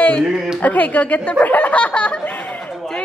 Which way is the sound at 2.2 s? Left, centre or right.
Left.